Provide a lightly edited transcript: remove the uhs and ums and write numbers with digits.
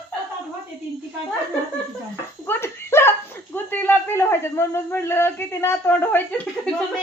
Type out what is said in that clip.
सात आठ होते ती, ती काय कमी होते ती काय? गुत्रीला गुत्रीला पिलं व्हायच्यात, म्हणूनच म्हणलं किती नातवंड व्हायचे.